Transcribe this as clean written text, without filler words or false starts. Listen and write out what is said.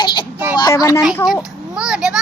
แต่วันนั้นเขา ถึงมืดได้ปะ